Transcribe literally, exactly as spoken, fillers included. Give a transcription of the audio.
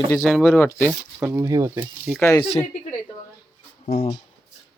Design बरी वाटते, पण हे होते. ही काय? सगळे तिकडे येतं बघा. हं.